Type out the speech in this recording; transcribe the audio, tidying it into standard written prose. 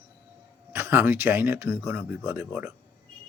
আমি চাই না তুমি কোনো বিপদে পড়ো।